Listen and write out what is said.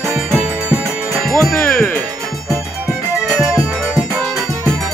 Unde?